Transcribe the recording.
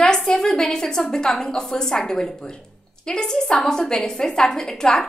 There are several benefits of becoming a full stack developer. Let us see some of the benefits that will attract